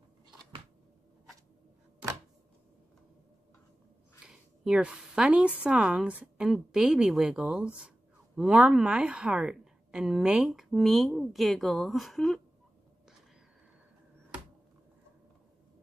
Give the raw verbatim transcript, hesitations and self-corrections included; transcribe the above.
Your funny songs and baby wiggles warm my heart and make me giggle.